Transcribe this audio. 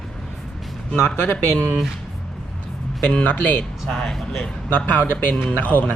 น็อตก็จะเป็นน็อตเลส ใช่น็อตเลส น็อตเพลาจะเป็นนักคมนะ